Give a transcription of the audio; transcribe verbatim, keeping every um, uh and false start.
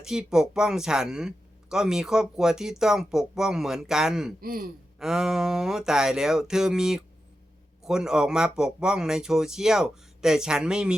ที่ปกป้องฉัน ก็มีครอบครัวที่ต้องปกป้องเหมือนกัน อืม อ๋อตายแล้ว เธอมีคนออกมาปกป้องในโซเชียล แต่ฉันไม่มี